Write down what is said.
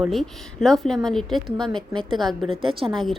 Low ಫ್ಲೇಮಲ್ಲಿಟ್ಟರೆ ತುಂಬ ಮೆತ್ತ ಮೆತ್ತಗಾಗ್ಬಿಡುತ್ತೆ, ಚೆನ್ನಾಗಿರುತ್ತೆ.